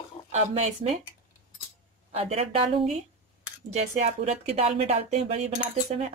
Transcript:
अब मैं इसमें अदरक डालूंगी, जैसे आप उड़द की दाल में डालते हैं बड़ी बनाते समय।